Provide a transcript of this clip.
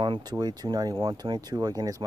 282 9122. Again, it's my